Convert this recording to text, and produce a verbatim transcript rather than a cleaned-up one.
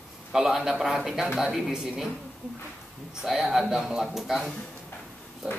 Kalau Anda perhatikan tadi di sini, saya ada melakukan, sorry.